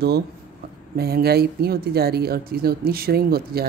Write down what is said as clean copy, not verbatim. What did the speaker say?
दो महंगाई इतनी होती जा रही है और चीज़ें उतनी श्रिंक होती जा।